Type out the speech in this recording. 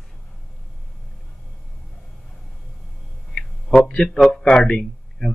Object of carding.